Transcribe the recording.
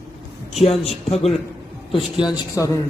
귀한 식탁을 또 귀한 식사를.